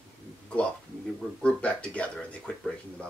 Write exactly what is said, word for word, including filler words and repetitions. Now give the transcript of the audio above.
glop, grouped back together, and they quit breaking them up.